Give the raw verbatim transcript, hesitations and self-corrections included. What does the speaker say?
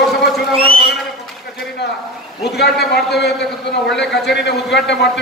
ಲೋಕಸಭಾ ಚುನಾವಣೆ ಒಳಗಡೆ ಪಕ್ಷದ ಕಚೇರಿನ ಉದ್ಘಾಟನೆ ಮಾಡ್ತೇವೆ ಅಂತಕ್ಕಂಥ ಒಳ್ಳೆ ಕಚೇರಿನ ಉದ್ಘಾಟನೆ ಮಾಡ್ತೇವೆ.